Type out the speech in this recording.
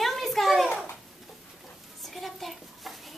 Naomi's got it. Stick it up there.